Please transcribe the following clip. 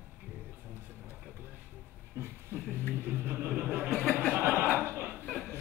Jetzt haben wir sie mal gebrechen.